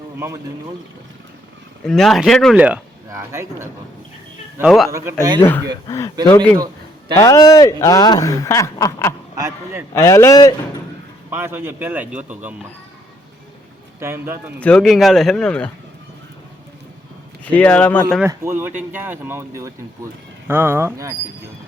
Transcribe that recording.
મામદ. ના, ઠેઠું લે. હા, સાયકલ. હવે જોગિંગ. હાય આ. 8 વાગે. આયા લે. 5 વાગે પહેલા જ જોતો ગામમાં, ટાઈમ દાતો ને. જોગિંગ હાલે છે એમ ને હમણાં શિયાળામાં તમે? પુલ વટીને ક્યાં આવે છે? મામદ વટીને પુલ. હા. ત્યાં જ ગયો.